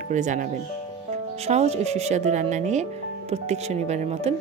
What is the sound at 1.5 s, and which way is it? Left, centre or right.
Speech, centre.